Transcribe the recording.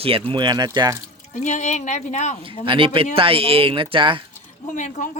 ขียดเมือนะจ๊ะ ไปเยื้องเองได้พี่น้อง อันนี้ไปไต่เองนะจ๊ะ บ่แม่นของไ